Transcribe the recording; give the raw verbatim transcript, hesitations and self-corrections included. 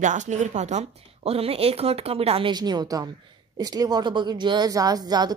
Blast नहीं कर पाता और हमें एक हर्ट का भी डैमेज नहीं होता। इसलिए वाटर बकेट जो है ज़्यादा से ज़्यादा।